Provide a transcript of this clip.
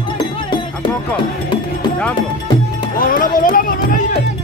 Amboko. Jambo. Bolola, bolola, bolola ibe.